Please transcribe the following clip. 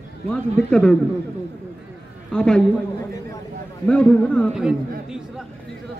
वहां से दिक्कत होगी। आप आइए, मैं उठूंगा ना, आप आइए।